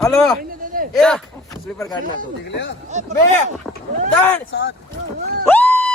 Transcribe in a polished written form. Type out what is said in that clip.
હાલો, એક સ્લીપર કાઢી નાખો, બે, ત્રણ.